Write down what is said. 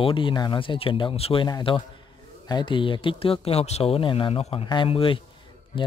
Đi là nó sẽ chuyển động xuôi lại thôi. Đấy, thì kích thước cái hộp số này là nó khoảng 20 nhân.